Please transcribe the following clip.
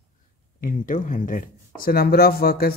into 100. So number of workers.